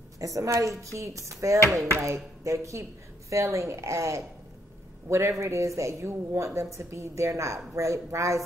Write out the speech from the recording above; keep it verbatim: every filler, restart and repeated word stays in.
And somebody keeps failing, like they keep failing at whatever it is that you want them to be. They're not rising.